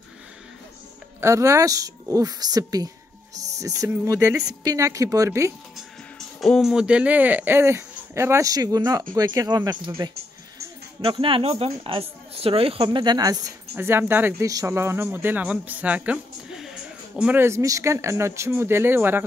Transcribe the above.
Reş û spî. Modelê spî ne kîbar bî û modelê ê reşî guna goyekê xamiq bibe. Noqne ano bim ez siroyî xwe midin ez ê em derek dî inşallah ano modela rind bisakim. Û min re ez mişkin ino çi modelê weraq.